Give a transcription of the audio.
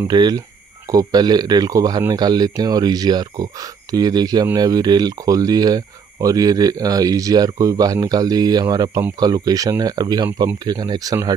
Rail को पहले rail को बाहर निकाल लेते हैं और EGR को। तो ये देखिए हमने अभी रेल खोल दी है और ये EGR को भी बाहर निकाल दी। ये हमारा पंप का लोकेशन है। अभी हम पंप के कनेक्शन।